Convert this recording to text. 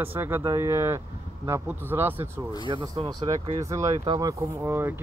Svega da je na putu za Rasnicu, jednostavno se reka izlila i tamo je ekipa.